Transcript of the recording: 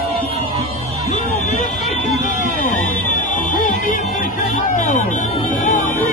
O mito chegou! O mito chegou!